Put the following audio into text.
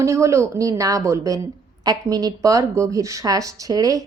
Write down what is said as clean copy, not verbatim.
মনে হলো উনি না বলবেন। 1 মিনিট পর গভীর শ্বাস ছেড়ে।